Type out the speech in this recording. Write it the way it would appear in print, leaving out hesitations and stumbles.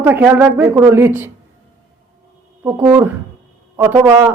কথা খেয়াল রাখবে, কোনো লিচ পুকুর অথবা